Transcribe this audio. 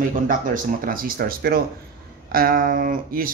Semiconductors, sa mga transistors. Pero